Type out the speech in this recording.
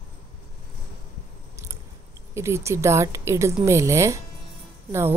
ಈ ರೀತಿ ಡಾಟ್ ಹಿಡಿದ ಮೇಲೆ ನಾವು.